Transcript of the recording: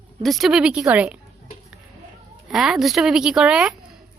দুষ্টু বেবি কি করে? হ্যাঁ, দুষ্টু বেবি কি করে?